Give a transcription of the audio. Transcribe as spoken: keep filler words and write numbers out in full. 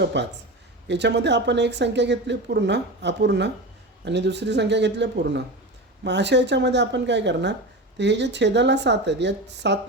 पाच. याच्यामध्ये आपण एक संख्या घेतली पूर्ण, अपूर्ण आणि दुसरी संख्या घेतली पूर्ण. मग अशा याच्यामध्ये आपण काय करणार, तर हे जे छेदाला सात आहेत, या सात.